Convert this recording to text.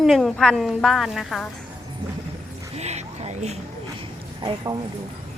1,000 บ้านนะคะ ใครเข้ามาดู